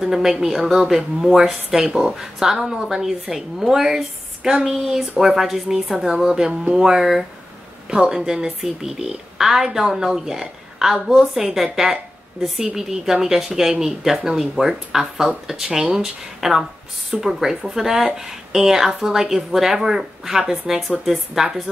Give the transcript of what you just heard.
To make me a little bit more stable. So I don't know if I need to take more gummies or if I just need something a little bit more potent than the CBD. I don't know yet. I will say that the CBD gummy that she gave me definitely worked. I felt a change and I'm super grateful for that. And I feel like if whatever happens next with this Dr.